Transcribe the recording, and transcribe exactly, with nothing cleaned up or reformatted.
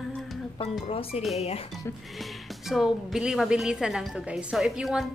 Pang grocery, ayan. So, bili, mabilisan lang to, guys. So, if you want